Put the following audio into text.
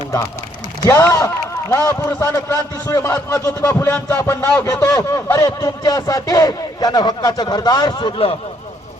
ज्या महापुरुषानं क्रांतीसूर्य महात्मा ज्योतिबा फुले यांचं आपण नाव घेतो, अरे तुमच्यासाठी त्यानं हक्काचं घरदार सोडलं.